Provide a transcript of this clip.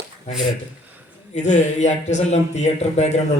ഭയങ്കരമായിട്ട്. ഇത് ഈ ആക്ടേഴ്സ് എല്ലാം തിയേറ്റർ ബാക്ക്ഗ്രൗണ്ട്.